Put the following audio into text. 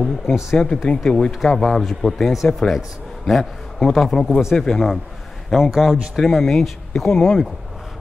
Com 138 cavalos de potência flex, né? Como eu estava falando com você, Fernando, é um carro de extremamente econômico.